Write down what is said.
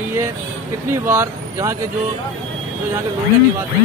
ये कितनी बार यहाँ के जो यहाँ के लोग हैं, निवासी।